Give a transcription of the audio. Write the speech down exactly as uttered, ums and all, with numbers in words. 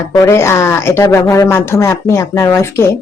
পরে এটা ব্যবহারের মাধ্যমে আপনি আপনার ওয়াইফকে।